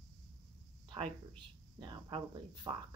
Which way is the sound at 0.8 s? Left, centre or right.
Right.